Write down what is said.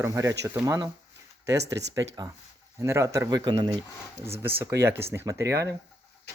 Гарячого туману ТС-35А. Генератор виконаний з високоякісних матеріалів.